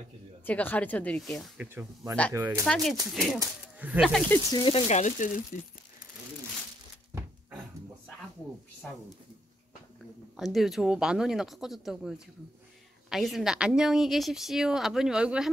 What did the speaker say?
제가 가르쳐 드릴게요. 그렇죠. 많이 배워야겠네요. 싸게 주세요. 싸게 주면 가르쳐 줄 수 있어요. 뭐 싸고 비싸고. 안 돼요. 저 10,000원이나 깎아줬다고요, 지금. 알겠습니다. 안녕히 계십시오. 아버님 얼굴 한.